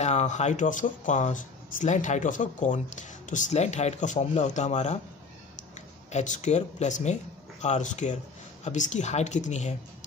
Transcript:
Height of slant height of a cone. तो slant height का formula होता है हमारा H square plus में are square. अब इसकी हाइट कितनी है?